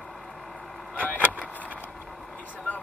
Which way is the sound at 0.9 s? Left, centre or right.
Left.